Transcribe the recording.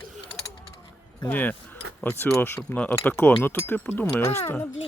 Ні, оцього, щоб на. Отако. Ну то ти подумай, ось так. Ну блін.